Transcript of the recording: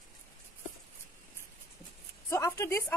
So after this,